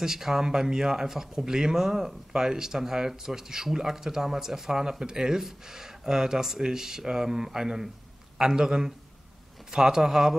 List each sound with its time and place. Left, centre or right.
0.0 s speech: centre